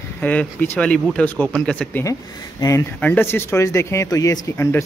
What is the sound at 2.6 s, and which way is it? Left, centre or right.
Speech, left.